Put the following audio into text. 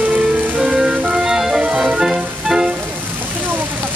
¿Por qué no vamos a